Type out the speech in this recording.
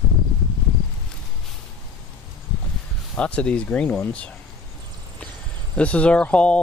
Lots of these green ones. This is our haul.